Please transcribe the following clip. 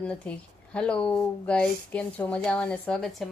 નથી. Hello guys, કેમ છો? મજામાં ને? સ્વાગત છે.